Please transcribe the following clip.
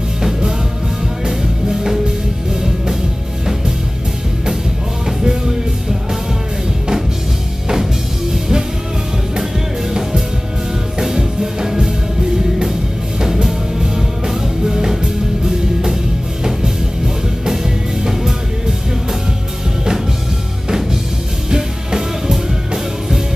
I am patient until it's time. 'Cause this stress is heavy, not I'm buried underneath the blackest sky. Death will take.